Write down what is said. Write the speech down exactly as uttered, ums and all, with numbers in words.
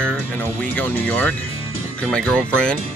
In Owego, New York, with my girlfriend.